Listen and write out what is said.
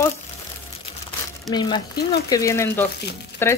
Me imagino que vienen dos, sí, tres.